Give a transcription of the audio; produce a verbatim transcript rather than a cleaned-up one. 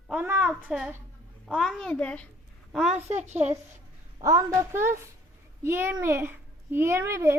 On altı, on yedi, on sekiz, on dokuz, yirmi, yirmi bir.